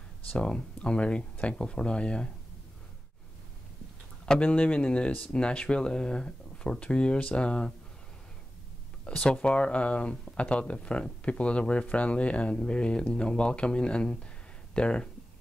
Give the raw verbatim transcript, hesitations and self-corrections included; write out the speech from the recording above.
So I'm very thankful for the I E I. I've been living in this Nashville uh, for two years. Uh, so far, um, I thought the fr- people are very friendly and very, you know, welcoming, and they're